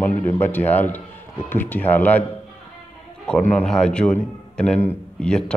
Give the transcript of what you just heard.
Malluɗe ɓe mbatti haalde, ɓe pirti haa laaɓi. Kono noon haa jooni enen yetta.